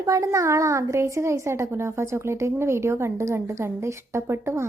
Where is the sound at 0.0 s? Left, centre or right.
Right.